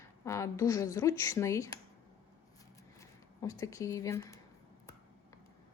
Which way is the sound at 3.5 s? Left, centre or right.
Centre.